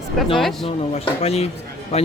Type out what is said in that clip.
Sprawdzałeś? No właśnie, pani.